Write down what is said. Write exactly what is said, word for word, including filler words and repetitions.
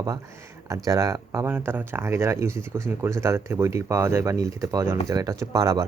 পাবা। আর যারা পাবা না তারা হচ্ছে আগে যারা ইউসিসি কোচিং করেছে তাদের থেকে বইটি পাওয়া যায় বা নীলক্ষেতে পাওয়া যায় অনেক জায়গায়। এটা হচ্ছে পারাবার।